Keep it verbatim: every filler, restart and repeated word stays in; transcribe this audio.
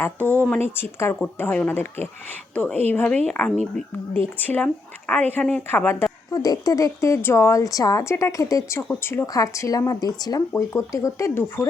এত মানে চিৎকার করতে হয় ওনাদেরকে। তো এইভাবেই আমি দেখছিলাম। আর এখানে খাবার দাবার তো দেখতে দেখতে জল চা যেটা খেতে ইচ্ছা করছিলো খাচ্ছিলাম আর দেখছিলাম। ওই করতে করতে দুপুর।